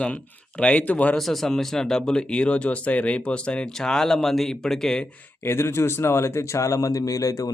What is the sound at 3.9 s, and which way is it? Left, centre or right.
Speech, centre.